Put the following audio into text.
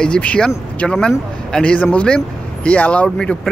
Egyptian gentleman and he is a Muslim. He allowed me to pray.